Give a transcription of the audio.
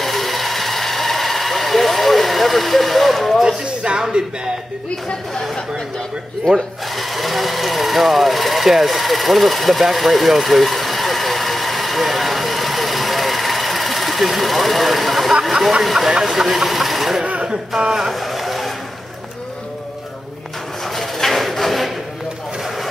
Guess what? It never tipped over all That just sounded bad, didn't it? We tipped the last Burning rubber. What? No, Jazz, one of the back right wheel is loose. Yeah. Because you are burning rubber. You're going faster than you can grip.